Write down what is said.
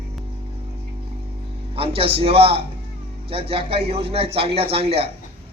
आमच्या सेवाच्या ज्या काही योजना आहेत चांगल्या चांगल्या.